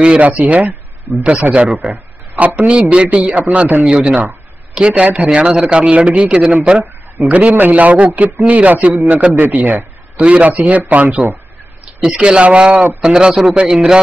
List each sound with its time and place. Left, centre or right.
0.0 s a man's voice: centre
3.8 s a man's voice: centre; by 10.2 s right
10.2 s a man's voice: right